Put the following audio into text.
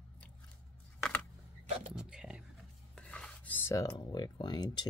Okay, so we're going to